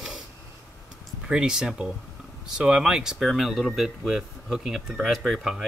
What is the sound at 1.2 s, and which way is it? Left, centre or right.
Speech, centre.